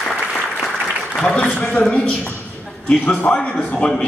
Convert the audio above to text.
Wat is mit de Mitch? Nič mez fajni, mez.